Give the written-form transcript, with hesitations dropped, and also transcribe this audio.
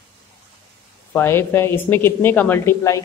5 है, इसमें कितने का मल्टीप्लाई।